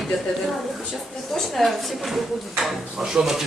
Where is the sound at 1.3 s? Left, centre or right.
Centre.